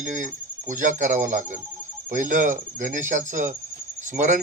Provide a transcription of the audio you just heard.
पूजा करावं लागेल, पहिलं गणेशाचं स्मरण.